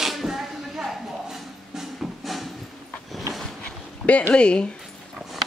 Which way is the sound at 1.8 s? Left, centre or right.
Centre.